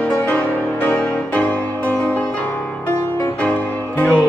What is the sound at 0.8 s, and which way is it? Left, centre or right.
Music, left.